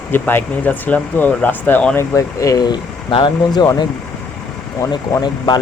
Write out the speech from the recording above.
যে বাইক নিয়ে যাচ্ছিলাম তো রাস্তায় অনেক বাইক, এই নারায়ণগঞ্জে অনেক অনেক অনেক বালি।